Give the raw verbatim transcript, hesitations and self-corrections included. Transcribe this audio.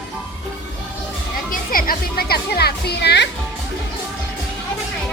แล้วกินเสร็จเอาบิลมาจับฉลากฟรีนะ ไปทางไหน